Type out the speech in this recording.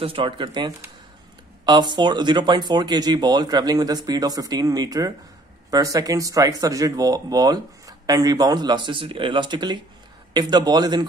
Start करते हैं। A 0.4 kg ball traveling with a speed of 15 meter per second strikes a rigid wall and rebounds elastically. If the ball is in